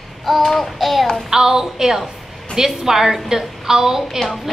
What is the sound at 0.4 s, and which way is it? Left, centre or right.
Child singing, centre.